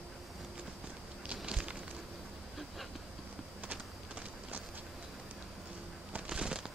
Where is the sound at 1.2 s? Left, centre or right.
Right.